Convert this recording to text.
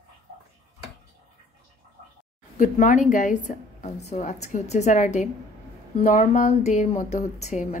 Good morning guys. So আজকে হচ্ছে Saturday, normal ডের মতো হচ্ছে।